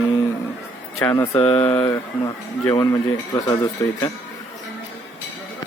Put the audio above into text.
छान असं जेवण म्हणजे प्रसाद असतो इथं.